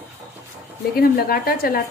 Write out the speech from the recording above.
लेकिन हम लगातार चलाते।